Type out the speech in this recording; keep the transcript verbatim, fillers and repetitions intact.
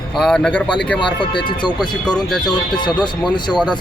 अ, नगरपालिकेमार्फत त्याची चौकशी करून त्याच्यावरती सदोष मनुष्यवधाचा.